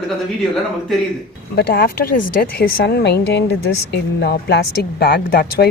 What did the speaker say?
அந்த வீடியோல நமக்கு தெரியுது. But after his death, his son maintained this in a plastic bag. That's why